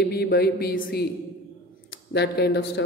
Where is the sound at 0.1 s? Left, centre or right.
Left.